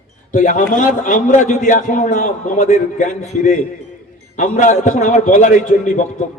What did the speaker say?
তো আমরা যদি এখনো না আমাদের জ্ঞান ফিরে, আমরা তখন আমার বলার এই জন্যই বক্তব্য।